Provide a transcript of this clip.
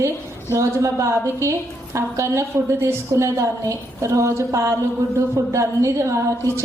రోజు మా బాబుకి అక్కడనే ఫుడ్ తీసుకునేదాన్ని. రోజు పాలు, గుడ్డు, ఫుడ్ అన్ని.